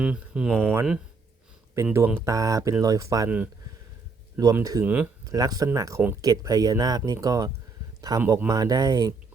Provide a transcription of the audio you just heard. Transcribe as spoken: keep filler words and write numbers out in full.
หงอน เป็นดวงตาเป็นรอยฟัน รวมถึงลักษณะของเกล็ดพญานาคนี่ก็ ทำออกมาได้